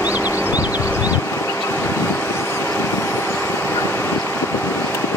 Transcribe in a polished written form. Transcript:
(no speech)